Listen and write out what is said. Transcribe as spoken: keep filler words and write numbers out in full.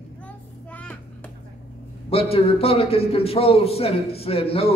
But the Republican-controlled Senate said no.